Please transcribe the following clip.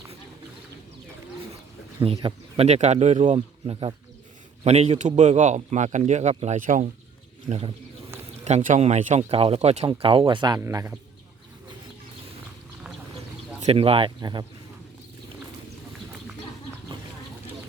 นี่ครับบรรยากาศโดยรวมนะครับ วันนี้ยูทูบเบอร์ก็มากันเยอะครับหลายช่อง นะครับ ทั้งช่องใหม่ช่องเก่าแล้วก็ช่องเก่ากว่าสั้นนะครับ เส้นไหว้นะครับ